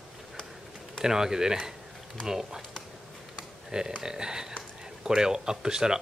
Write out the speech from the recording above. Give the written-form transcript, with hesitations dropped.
てなわけでね、もう、これをアップしたら。